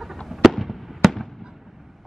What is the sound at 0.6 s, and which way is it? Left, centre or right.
Fireworks, centre.